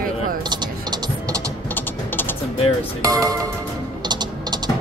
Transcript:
Very close. Yeah, she is. It's embarrassing.